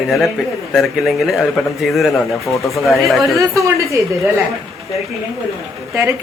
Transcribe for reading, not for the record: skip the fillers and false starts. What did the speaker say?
കഴിഞ്ഞാൽ തിരക്കില്ലെങ്കിൽ അവർ പെട്ടെന്ന് ചെയ്തു തരുന്നതാണ്. ഞാൻ ഫോട്ടോസും കാര്യങ്ങളും ഒരു ദിവസം കൊണ്ട് ചെയ്തു തരും അല്ലേ? തിരക്ക്.